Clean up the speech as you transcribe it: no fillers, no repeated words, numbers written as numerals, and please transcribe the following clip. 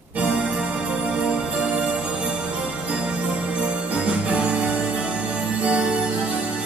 (no speech)